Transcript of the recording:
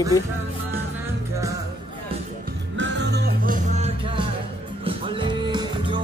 Tibi.